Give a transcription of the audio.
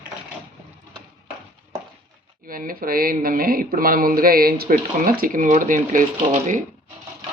ఇవన్నీ ఫ్రై అయిందండి. ఇప్పుడు మనం ముందుగా వేయించి పెట్టుకున్న చికెన్ కూడా దీంట్లో వేసుకోవాలి.